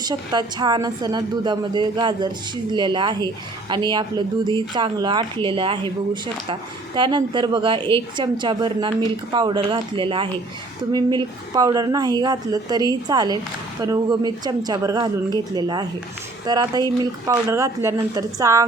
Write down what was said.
शकता छान असं ना दुधामध्ये गाजर शिजलेलं आहे आणि आपलं दूधही चांगलं आटलेलं आहे, बघू शकता. त्यानंतर बघा एक चमचाभर ना मिल्क पावडर घातलेला आहे. तुम्ही मिल्क पावडर नाही घातलं तरीही चालेल, पण उगं मी चमचाभर घालून घेतलेलं आहे. तर आता ही मिल्क पावडर घातल्यानंतर.